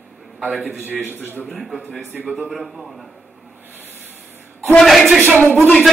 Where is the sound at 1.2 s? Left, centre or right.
Left.